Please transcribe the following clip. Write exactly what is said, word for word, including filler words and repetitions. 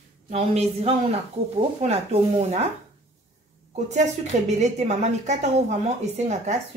Na omesure yango na kopo mpona tomona. Kotia sucre ebele te, mama, mikate yango vraiment esengaka.